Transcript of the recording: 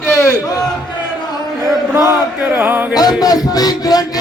بنا کے رہاں گے۔ MSP guarantee.